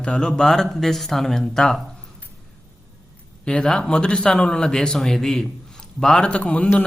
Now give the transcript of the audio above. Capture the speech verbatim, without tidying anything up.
జాబితాలో భారతదేశ స్థానం ఎంత? లేదా మొదటి స్థానంలో ఉన్న దేశం ఏది? భారత్కు ముందున్న.